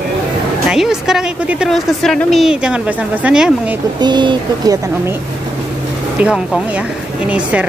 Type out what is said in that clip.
Nah, yuk sekarang ikuti terus keseruan Umi. Jangan bosan-bosan ya mengikuti kegiatan Umi di Hong Kong ya. Ini share.